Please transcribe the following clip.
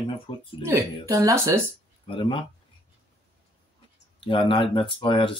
Mehr vorzulesen. Nö, dann lass es. Warte mal. Ja, Nightmare 2 hat es.